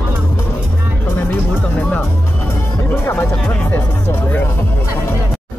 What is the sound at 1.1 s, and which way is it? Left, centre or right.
Music, left.